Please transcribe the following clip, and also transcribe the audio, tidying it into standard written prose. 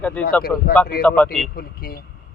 कधी भाकरी, चपाती. रोटी, फुलकी.